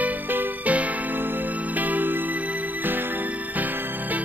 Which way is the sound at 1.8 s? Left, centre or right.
Right.